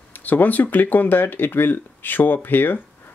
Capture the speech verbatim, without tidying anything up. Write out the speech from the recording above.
So once you click on that, it will show up here.